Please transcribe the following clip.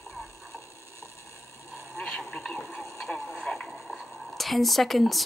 Mission begins in 10 seconds. 10 seconds.